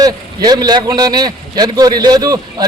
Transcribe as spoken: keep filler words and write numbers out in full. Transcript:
ఏమి లేకుండానే ఎంక్వైరీ లేదు.